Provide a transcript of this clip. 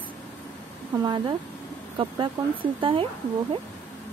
हमारा कपड़ा कौन सिलता है? वो है।